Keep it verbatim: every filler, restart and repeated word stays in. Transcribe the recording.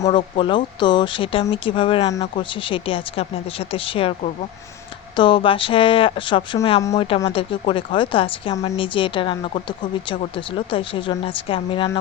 মোরগ পোলাও। তো সেটা আমি কিভাবে রান্না করছি সেটি আজকে আপনাদের সাথে শেয়ার করব। তো বাসায় সবসময় আম্মু এটা আমাদেরকে করে খাওয়ায়, তো আজকে আমার নিজে এটা রান্না করতে খুব ইচ্ছা করতেছিল, তাই সেই জন্য আজকে আমি রান্না।